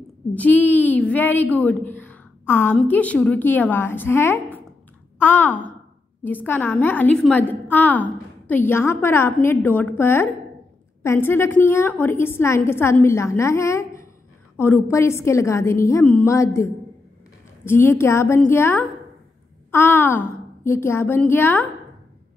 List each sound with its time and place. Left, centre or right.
0.3 s a woman's voice: centre